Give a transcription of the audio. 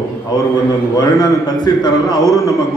ಅವರು ಒಂದೊಂದು ವರ್ಣನ ಕಲಿಸಿರ್ತಾರಲ್ಲ, ಅವರು ನಮ್ಮ.